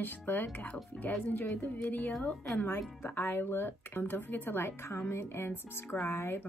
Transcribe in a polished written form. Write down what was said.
Look. I hope you guys enjoyed the video and liked the eye look. Don't forget to like, comment, and subscribe.